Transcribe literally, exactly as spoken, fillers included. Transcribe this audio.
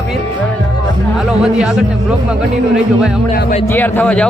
હાલો, વધી આગળ બ્લોગમાં કન્ટિન્યુ રહેજો ભાઈ. હમણાં આ ભાઈ તૈયાર થવા જાવ.